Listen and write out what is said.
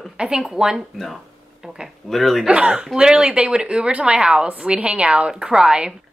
I think one... No. Okay. Literally never. Literally, they would Uber to my house. We'd hang out, cry.